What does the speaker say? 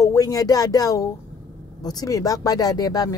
Òwe yẹn dáadáa o, bó tí mi bá pa dáadáa, ẹ bá mi.